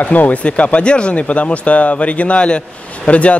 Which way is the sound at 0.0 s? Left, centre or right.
Left.